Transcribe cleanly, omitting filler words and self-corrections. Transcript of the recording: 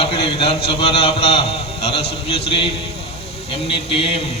પાટડી વિધાનસભાના આપણા ધારાસભ્યશ્રી, એમની ટીમ.